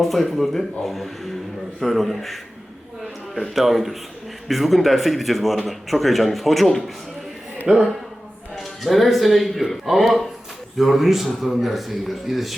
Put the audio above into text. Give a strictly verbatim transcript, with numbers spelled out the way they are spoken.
Nasıl yapılır diye. Böyle oluyormuş. Evet, devam ediyoruz. Biz bugün derse gideceğiz bu arada. Çok heyecanlıyız. Hoca olduk biz. Değil mi? Ben her sene gidiyorum ama dördüncü sınıfların dersine gidiyoruz. İletişim.